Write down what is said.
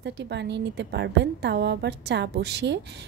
বানিয়ে নিতে পারবেন, তাও আবার চা বসিয়ে।